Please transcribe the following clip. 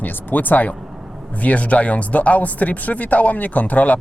Nie spłycają. Wjeżdżając do Austrii, przywitała mnie kontrola.